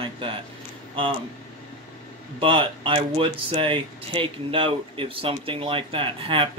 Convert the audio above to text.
Like that. But I would say take note if something like that happens.